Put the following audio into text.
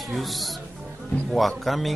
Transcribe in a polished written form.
Youth who are coming.